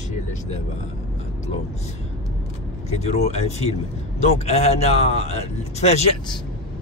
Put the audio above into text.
علاش دابا عطلو كيديروا un film. Donc أنا تفاجأت.